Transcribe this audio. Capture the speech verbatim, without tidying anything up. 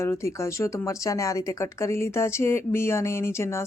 જરૂરથી કરજો. તો મરચાંને આ રીતે કટ કરી લીધા છે. બી અને એની જે નસ.